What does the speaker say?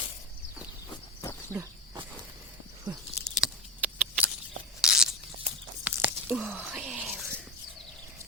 เด้อ โอ้ย